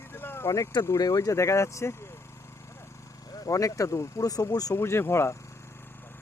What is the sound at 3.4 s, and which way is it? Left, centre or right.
Speech, left.